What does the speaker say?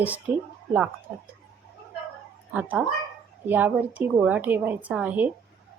Tasty लागतात. आता यावरती गोळा ठेवायचा आहे.